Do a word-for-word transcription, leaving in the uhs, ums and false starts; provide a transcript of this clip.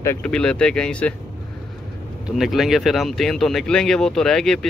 Ticket भी लेते हैं कहीं से, तो निकलेंगे फिर हम तीन तो निकलेंगे, वो तो रह गए।